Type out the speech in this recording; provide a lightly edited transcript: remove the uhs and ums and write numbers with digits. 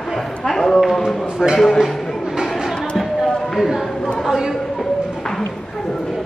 先ほど。